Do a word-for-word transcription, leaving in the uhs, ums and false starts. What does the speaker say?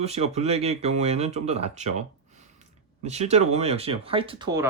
Swoosh가 블랙일 경우에는 좀 더 낫죠. 근데 실제로 보면 역시 white toe.